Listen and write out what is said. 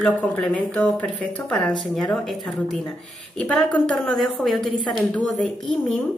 Los complementos perfectos para enseñaros esta rutina. Y para el contorno de ojo voy a utilizar el dúo de Imim.